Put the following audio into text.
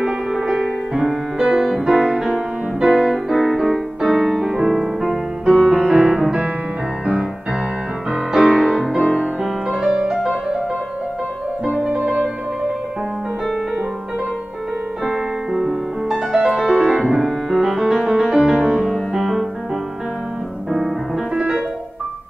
(no speech)